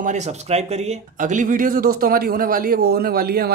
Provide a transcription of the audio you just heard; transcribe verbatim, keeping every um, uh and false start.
हमारे सब्सक्राइब करिए। अगली वीडियो जो दोस्तों हमारी होने वाली है वो होने वाली है।